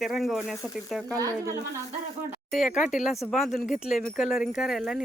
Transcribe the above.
ते रंगवण्यासाठी त्या कालवडीला. ते या काठीला असं बांधून घेतलंय मी कलरिंग करायला आणि.